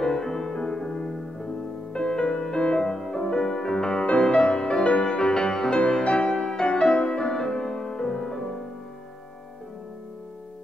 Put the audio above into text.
(no speech)